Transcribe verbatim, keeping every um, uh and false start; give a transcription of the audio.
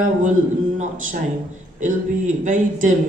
Will not shine. It'll be very dim.